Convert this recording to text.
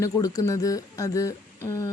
കൊടുക്കുന്നത് അത്.